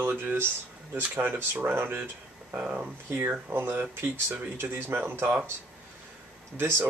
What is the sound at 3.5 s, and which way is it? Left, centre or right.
Speech, right.